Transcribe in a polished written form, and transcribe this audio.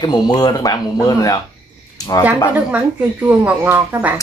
Cái mùa mưa các bạn, mùa mưa này nè. Chấm cái nước mắm chua chua ngọt ngọt các bạn.